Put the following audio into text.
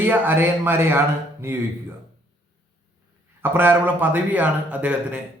അരയന്മാരെയാണ് നിയോഗിക്കുക. അപ്രകാരമുള്ള പദവിയാണ് അദ്ദേഹത്തിന്.